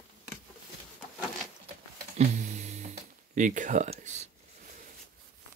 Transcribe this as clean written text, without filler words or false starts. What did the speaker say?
Because.